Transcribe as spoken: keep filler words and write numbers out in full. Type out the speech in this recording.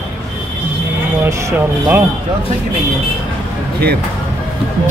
माशाअल्लाह। खीर।